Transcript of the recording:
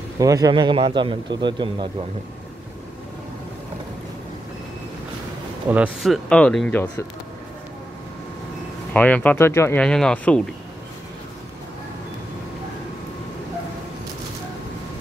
我们下面干嘛？咱们都在对我们那装。我的4209次，桃园发车就沿线港数里。